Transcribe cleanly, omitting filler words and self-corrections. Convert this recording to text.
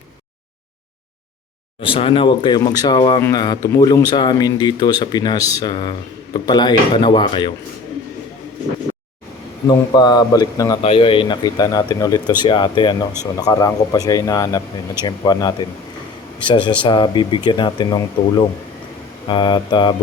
Sana huwag kayong magsawang tumulong sa amin dito sa Pinas. Pagpalain panawa kayo. Nung pabalik na nga tayo ay nakita natin ulit to si ate, ano. So nakaraan ko pa siya hinahanap, eh, natsyempohan natin. Isa siya sa bibigyan natin ng tulong. At